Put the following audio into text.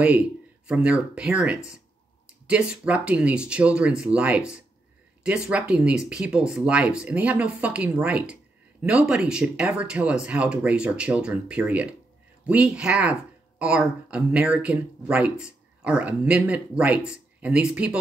Away from their parents, disrupting these children's lives, disrupting these people's lives, and they have no fucking right. Nobody should ever tell us how to raise our children, period. We have our American rights, our amendment rights, and these people